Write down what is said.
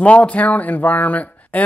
Small town environment.